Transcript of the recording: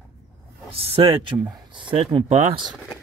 Sétimo passo.